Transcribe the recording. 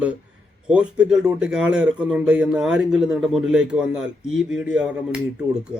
Hospital ഡ്യൂട്ടിക്ക് ആളെ ഇറക്കുന്നുണ്ട് എന്ന് ആരെങ്കിലും നിങ്ങളുടെ മുന്നിലേക്ക് വന്നാൽ ഈ വീഡിയോ അവരുടെ മുന്നിൽ ഇട്ട് കൊടുക്കുക.